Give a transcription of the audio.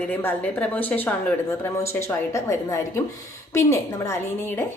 ബാലന്റെ പ്രമോശേഷമാണല്ലോ ഇടുന്നത്, പ്രമോശേഷമായിട്ട് വരുന്നതായിരിക്കും. പിന്നെ നമ്മുടെ അലീനയുടെ